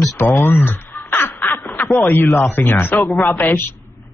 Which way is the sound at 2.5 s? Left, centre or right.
Left.